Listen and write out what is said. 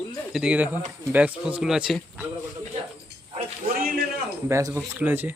এদিকে দেখো ব্যাক্স বক্সগুলো আছে, ব্যাস বক্সগুলো আছে।